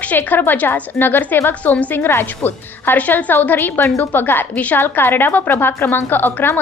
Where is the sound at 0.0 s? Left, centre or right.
Left.